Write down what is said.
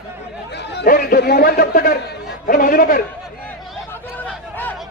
Mobile जप्त कर, अरे बाजूला कर.